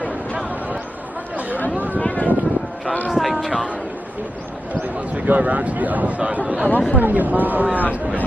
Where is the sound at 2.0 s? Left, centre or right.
Left.